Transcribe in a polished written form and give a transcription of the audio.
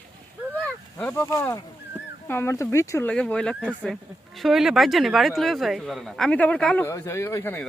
হ্যাঁ বাবা। আমার তো বিচ্ছুর লাগে ভয় লাগতেছে। শরীরে বাইর জানি বাড়িতে লয়ে যায়। আমি তো আবার কালো। ওইখানে।